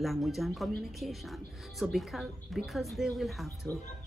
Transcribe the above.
Language and communication. So because they will have to